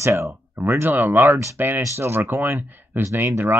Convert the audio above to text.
Originally a large Spanish silver coin whose name derived